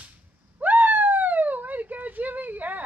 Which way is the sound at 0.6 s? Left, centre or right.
Right.